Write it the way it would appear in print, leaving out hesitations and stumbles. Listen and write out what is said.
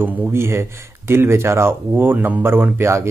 जो मूवी है दिल बेचारा वो नंबर 1 पे आ गई।